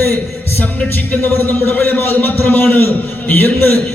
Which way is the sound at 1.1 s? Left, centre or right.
Left.